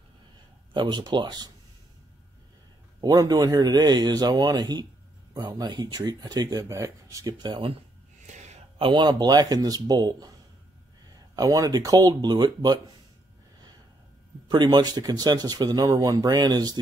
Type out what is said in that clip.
That was a plus. But what I'm doing here today is I want to heat, well, not heat treat, I take that back, skip that one. I want to blacken this bolt. I wanted to cold blue it, but pretty much the consensus for the number one brand is